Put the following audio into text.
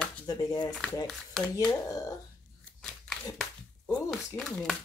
The big ass deck for you. Oh, excuse me.